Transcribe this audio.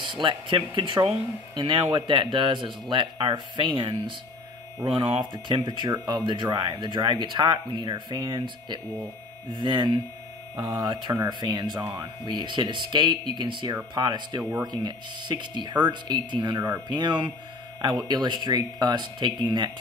Select temp control, and now what that does is let our fans run off the temperature of the drive. The drive gets hot, we need our fans. It will then turn our fans on. We hit escape. You can see our pot is still working at 60 hertz, 1800 RPM. I will illustrate us taking that.